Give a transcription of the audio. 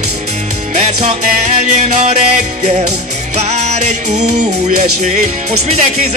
Mert ha eljön a reggel, vár egy új esély. Most mindenki.